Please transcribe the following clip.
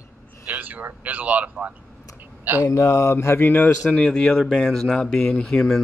It was a lot of fun. Yeah. And have you noticed any of the other bands not being human?